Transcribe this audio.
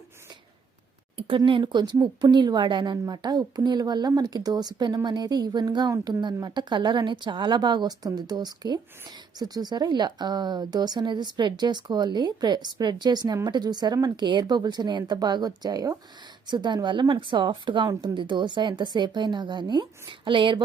ఇక్కడ నేను కొంచెం ఉప్పు నీళ్ళు వాడాను అనమాట. ఉప్పు నీళ్ళ వల్ల మనకి దోశ పెనం అనేది ఈవెన్గా ఉంటుందన్నమాట. కలర్ అనేది చాలా బాగా వస్తుంది దోశకి. సో చూసారా, ఇలా దోశ అనేది స్ప్రెడ్ చేసుకోవాలి. స్ప్రెడ్ చేసిన ఎమ్మట చూసారా మనకి ఎయిర్ బబుల్స్ అనేవి ఎంత బాగా వచ్చాయో. సో దానివల్ల మనకి సాఫ్ట్గా ఉంటుంది దోశ ఎంతసేపు అయినా కానీ. అలా ఎయిర్